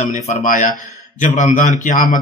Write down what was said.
ने फरमाया, जब रमज़ान की आमद।